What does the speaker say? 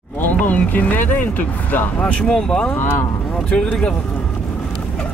Мо ба мумкин неда ин ту гуфтам. Шумо ба? Тӯғри гапатон.